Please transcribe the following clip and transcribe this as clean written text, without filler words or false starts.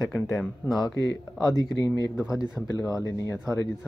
Second time, ना कि आधी क्रीम एक दफ़ा जिस्म पे लगा लेनी है सारे जिस्म।